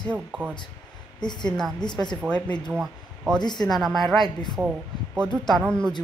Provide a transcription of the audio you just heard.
Say, oh God, this thing now, this person for help me do one, or this thing now na my right before, but due to I no know the.